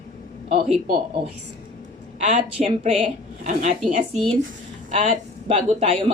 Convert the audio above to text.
Okay po. Okay. At syempre, ang ating asin. At bago tayo